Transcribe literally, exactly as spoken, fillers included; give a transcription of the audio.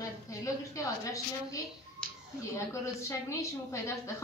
تیلو گرفته، آدرس نمیگی که اگر روز شک نیست شما پیدا شده.